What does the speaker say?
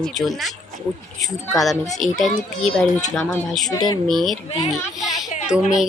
চলছে, প্রচুর কাদা মেখেছে। এটা কিন্তু বিয়ে বাড়ি হয়েছিল, আমার ভাসুরের মেয়ের বিয়ে। তো মেয়ে।